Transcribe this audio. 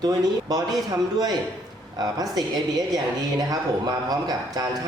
ตัวนี้ body ทำด้วยพลาสติก ABS อย่างดีนะครับผมมาพร้อมกับจาน